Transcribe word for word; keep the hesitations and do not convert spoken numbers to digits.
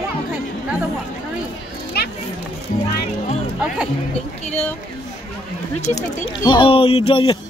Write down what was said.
Okay, another one. Hurry. Next one. Okay, thank you. Richie said thank you. Uh oh, you draw your.